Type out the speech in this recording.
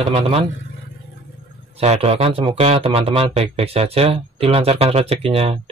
Teman-teman, saya doakan semoga teman-teman baik-baik saja, dilancarkan rezekinya,